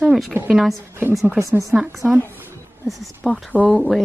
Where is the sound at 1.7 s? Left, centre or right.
Centre.